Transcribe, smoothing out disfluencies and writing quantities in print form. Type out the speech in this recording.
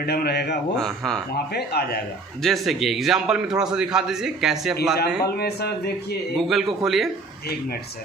रहेगा वो वहाँ पे आ जाएगा। जैसे कि एग्जांपल में थोड़ा सा दिखा दीजिए कैसे आप लाते हैं। एग्जांपल में सर देखिए, गूगल को खोलिए। एक मिनट सर।